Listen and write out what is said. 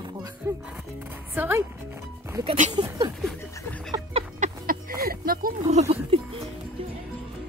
So, ay! Look at Naku, mga.